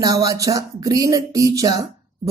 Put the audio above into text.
नावाच्या ग्रीन टीच्या.